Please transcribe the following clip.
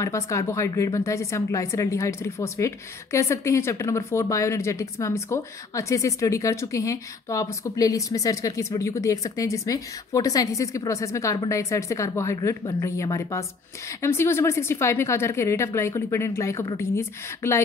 हमारे पास कार्बोहाइड्रेट बनता है, जिसे हम ग्लाइसरल्डिहाइड 3 फॉस्फेट कह सकते हैं। Chapter number 4 bioenergetics में हम इसको अच्छे से स्टडी कर चुके हैं, तो आप उसको प्लेलिस्ट में सर्च करके इस वीडियो को देख सकते हैं, जिसमें फोटोसिंथेसिस के प्रोसेस में कार्बन डाइऑक्साइड से कार्बोहाइड्रेट बन रही है हमारे पास। MCQ number 65 में कहा जा रहा है rate of glycolipid and glycoprotein.